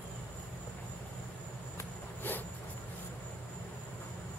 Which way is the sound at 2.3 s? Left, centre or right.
Left.